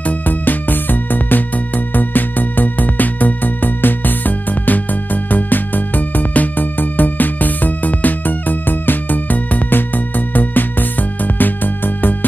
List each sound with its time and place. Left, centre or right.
0.3 s music: left